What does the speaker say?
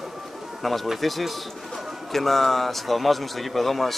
Να μας βοηθήσεις και να σε θαυμάζουμε στο γήπεδό μας.